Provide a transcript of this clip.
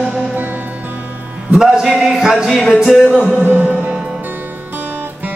混じり始めても。